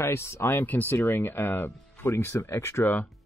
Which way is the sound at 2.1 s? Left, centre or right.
Left.